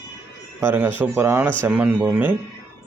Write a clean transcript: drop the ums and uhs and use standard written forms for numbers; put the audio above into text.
பாருங்கள், சூப்பரான செம்மண் பூமி.